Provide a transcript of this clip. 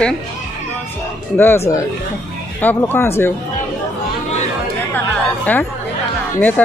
10 है। आप लोग कहाँ से हो? हैं? नेता।